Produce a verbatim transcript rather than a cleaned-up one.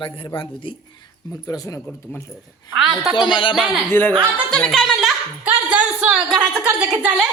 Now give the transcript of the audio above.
घर बांधू ती, मग तुला सोनं करतो म्हटलं होतं. मग तो आता तुम्ही नाही, मला बांधून नाही. दिलं का? आता तुम्ही काय म्हणला, कर्ज स- घराचं कर्ज किती झालं?